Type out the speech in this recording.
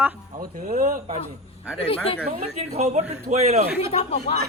เอาเถอะไปนี่ หาได้มากัน มึงมันกินเขาบดเป็นถ้วยเลย พี่ท็อปบอกว่า